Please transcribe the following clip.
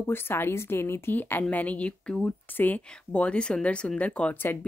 कुछ साड़ीज़ लेनी थी एंड मैंने ये क्यूट से बहुत ही सुंदर सुंदर कॉट सेट भी।